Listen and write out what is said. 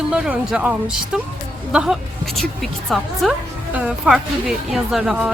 Yıllar önce almıştım. Daha küçük bir kitaptı. Farklı bir yazara ait.